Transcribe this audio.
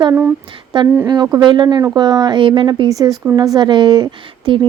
తను ఒకవేళ నేను ఒక ఏమైనా పీస్ వేసుకున్నా సరే తిని.